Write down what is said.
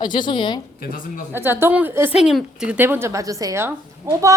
아, 죄송해요. 괜찮습니다. 자, 동생님 대본 좀 봐주세요. 5번.